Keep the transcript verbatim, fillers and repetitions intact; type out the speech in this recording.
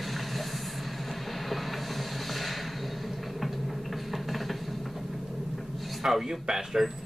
Oh, you bastard.